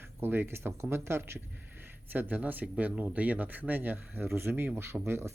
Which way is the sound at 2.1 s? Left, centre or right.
Right.